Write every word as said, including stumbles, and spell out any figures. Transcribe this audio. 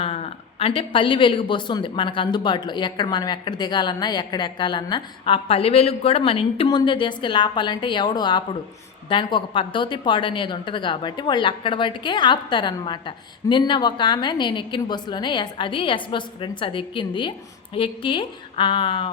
అంటే పల్లె వెలుగు బస్సు ఉంది మనకు అందుబాటులో. ఎక్కడ మనం ఎక్కడ దిగాలన్నా ఎక్కడ ఎక్కాలన్నా ఆ పల్లె వెలుగు కూడా మన ఇంటి ముందే తీసుకెళ్ళి ఆపాలంటే ఎవడు ఆపడు. దానికి ఒక పద్ధతి పాడు అనేది ఉంటుంది కాబట్టి వాళ్ళు అక్కడ వాటికే ఆపుతారనమాట. నిన్న ఒక ఆమె నేను ఎక్కిన బస్సులోనే ఎస్ అది yes bus friends, అది ఎక్కింది. ఎక్కి.